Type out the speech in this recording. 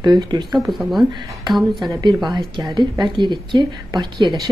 Böyükdürsə, bu zaman tamın üzərinə bir vahid gəlirik və deyirik ki, Bakı yerləşir.